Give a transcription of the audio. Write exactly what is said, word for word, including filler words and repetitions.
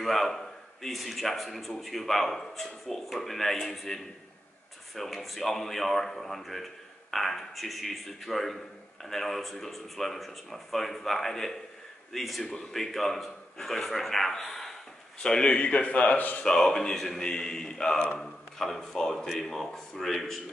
Well, these two chaps are going to talk to you about sort of what equipment they're using to film. Obviously, I'm on the R X one hundred and just use the drone, and then I also got some slow-mo shots on my phone for that edit. These two have got the big guns. We'll go for it now. So Lou, you go first. So I've been using the um, Canon five D Mark three, which is